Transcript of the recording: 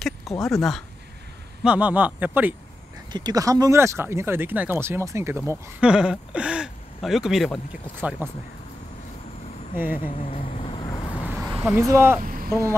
結構あるな。まあまあまあ、やっぱり結局半分ぐらいしか稲刈りできないかもしれませんけどもよく見ればね、結構草ありますね。まあ、水はこのまま。